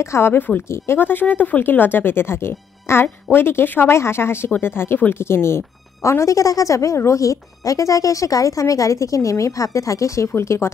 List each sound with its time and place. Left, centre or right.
0.0 s speech: left
0.7 s speech: left
0.9 s speech: left
3.9 s speech: left
6.0 s a woman's voice: left